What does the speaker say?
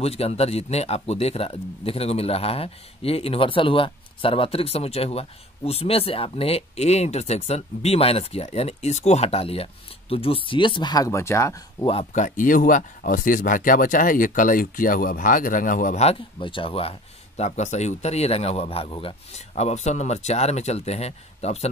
के अंतर जितने आपको देखने को मिल रहा है, ये यूनिवर्सल हुआ, सार्वत्रिक समुच्चय हुआ। उसमें से आपने A intersection B minus किया, यानी इसको हटा लिया, तो जो शेष भाग बचा वो आपका ये हुआ, और शेष भाग क्या बचा है, ये कलई किया हुआ भाग, रंगा हुआ भाग बचा हुआ है। तो आपका सही उत्तर ये रंगा हुआ भाग होगा। अब ऑप्शन नंबर 4 में चलते हैं। तो ऑप्शन